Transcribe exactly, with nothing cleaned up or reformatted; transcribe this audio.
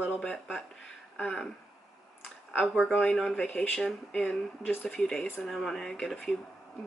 Little bit, but um, uh, we're going on vacation in just a few days, and I want to get a few